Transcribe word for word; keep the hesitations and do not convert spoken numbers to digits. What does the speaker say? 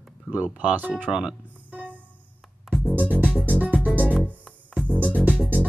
Put a little parcel on it.